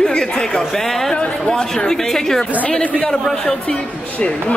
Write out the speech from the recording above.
You can take a bath, wash your face, You can take your and if you got to brush your teeth, shit, you